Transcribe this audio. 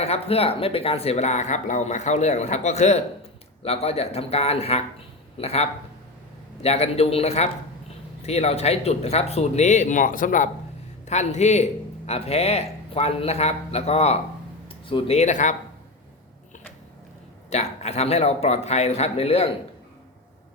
นะครับเพื่อไม่เป็นการเสียเวลาครับ เรามาเข้าเรื่องนะครับก็คือ เราก็จะทำการหักนะครับ ยากันยุงนะครับ ที่เราใช้จุดนะครับ สูตรนี้เหมาะสำหรับท่านที่แพ้ควันนะครับ แล้วก็ สูตรนี้นะครับ จะทำให้เราปลอดภัยนะครับในเรื่อง